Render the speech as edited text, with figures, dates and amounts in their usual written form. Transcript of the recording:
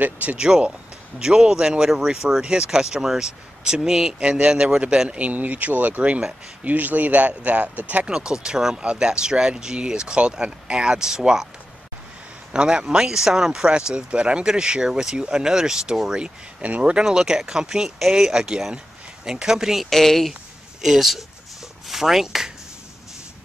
It to Joel. Joel then would have referred his customers to me, and then there would have been a mutual agreement. Usually the technical term of that strategy is called an ad swap. Now that might sound impressive, but I'm going to share with you another story, and we're going to look at Company A again. And Company A is Frank.